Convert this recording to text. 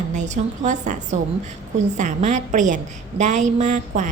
ในช่องคลอดสะสม คุณสามารถเปลี่ยนได้มากกว่า